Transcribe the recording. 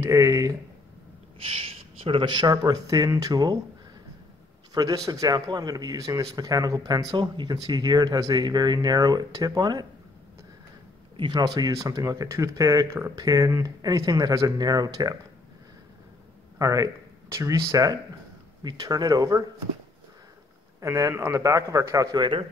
A sort of a sharp or thin tool. For this example, I'm going to be using this mechanical pencil. You can see here it has a very narrow tip on it. You can also use something like a toothpick or a pin, anything that has a narrow tip. All right, to reset, we turn it over, and then on the back of our calculator,